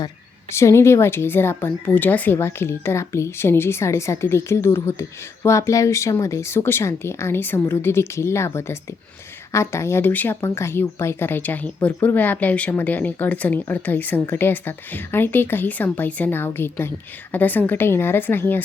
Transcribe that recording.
शनिदेवाची जर आपण पूजा सेवा केली तर आपली शनीची साडेसाती देखील दूर होते व आपल्या आयुष्यामध्ये सुख, शांती आणि समृद्धी देखील लाभत असते. आता या दिवशी आपण काही उपाय करायचे आहे. भरपूर वेळा आपल्या आयुष्यामध्ये अनेक अडचणी, अडथळे, संकटे असतात आणि ते काही संपायचं नाव घेत नाही. आता संकट येणारच नाही.